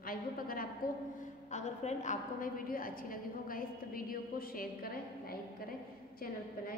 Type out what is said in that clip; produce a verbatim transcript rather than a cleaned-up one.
I hope अगर आपको अगर फ्रेंड आपको मेरी वीडियो अच्छी लगी हो गाइस तो वीडियो को शेयर करें, लाइक करें, चैनल पर।